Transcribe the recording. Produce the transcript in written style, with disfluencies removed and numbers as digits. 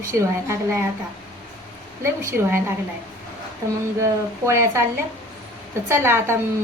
उशीर व्हायला लागलाय आता, लय उशीर व्हायला लागलाय. तर मग पोळ्या चालल्या, तर चला आता.